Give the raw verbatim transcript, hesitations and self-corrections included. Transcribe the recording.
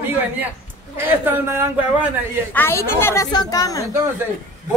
Amigo venía, esta es una gran huevona. Y, ahí tiene razón, Cama. Entonces,